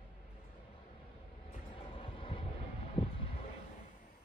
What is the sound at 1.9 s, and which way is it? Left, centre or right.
Train, left.